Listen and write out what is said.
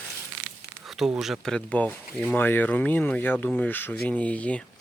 Хто вже придбав і має руміну, я думаю, що він її.